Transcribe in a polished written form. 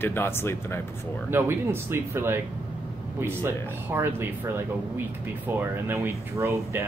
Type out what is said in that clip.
Did not sleep the night before. No, we didn't sleep for like, we slept hardly for like a week before, and then we drove down.